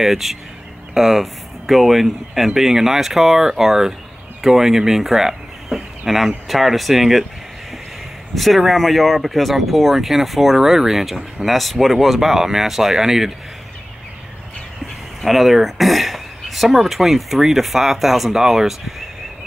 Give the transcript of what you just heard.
Edge of going and being a nice car or going and being crap. And I'm tired of seeing it sit around my yard because I'm poor and can't afford a rotary engine. And that's what it was about. I mean, it's like I needed another somewhere between $3,000 to $5,000.